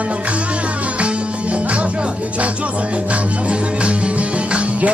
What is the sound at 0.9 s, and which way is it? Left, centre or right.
Music, right.